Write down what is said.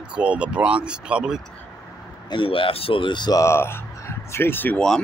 Called the Bronx Public. Anyway, I saw this Tracy one.